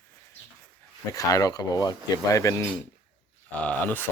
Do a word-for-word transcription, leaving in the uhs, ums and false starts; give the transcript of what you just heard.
ไม่ขายหรอกเขาบอกว่าเก็บไว้เป็นอ่าอนุส